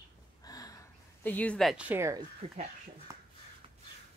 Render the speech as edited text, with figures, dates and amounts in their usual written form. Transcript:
They use that chair as protection.